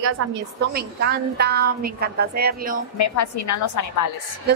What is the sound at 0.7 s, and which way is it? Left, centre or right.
A woman's voice, right.